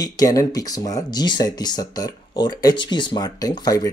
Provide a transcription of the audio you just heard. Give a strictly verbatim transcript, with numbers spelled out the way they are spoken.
Cannon Pixma जी सैंतीस सत्तर और H P smart tank five.